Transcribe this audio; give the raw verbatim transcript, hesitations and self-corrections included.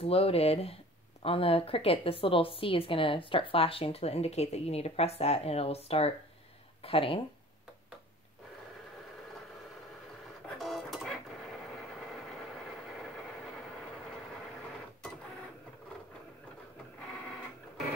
Loaded on the Cricut, this little C is gonna start flashing to indicate that you need to press that, and it'll start cutting.